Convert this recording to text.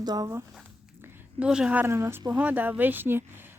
Чудово. Дуже гарна у нас погода, вишні.